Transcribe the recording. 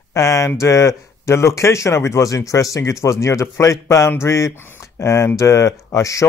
And the location of it was interesting. It was near the plate boundary, and I showed